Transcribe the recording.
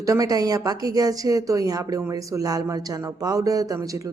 ટમેટા અહીંયા પાકી ગયા છે, તો અહીંયા આપણે ઉમેરીશું લાલ મરચાંનો પાવડર. તમે જેટલું